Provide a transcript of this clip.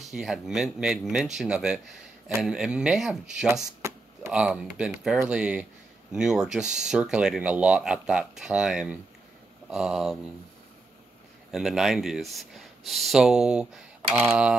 He had made mention of it, and it may have just been fairly new or just circulating a lot at that time in the 90s. So